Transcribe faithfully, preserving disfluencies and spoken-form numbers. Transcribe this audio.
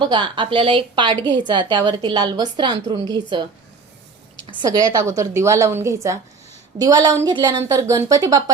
बघा, आपल्याला एक पाट घ्यायचा, त्यावरती लाल वस्त्र अंथरून घ्यायचं. सगळ्यात अगोदर दिवा लावून घ्यायचा. दिवा लावून घेतल्यानंतर गणपती बाप्पा.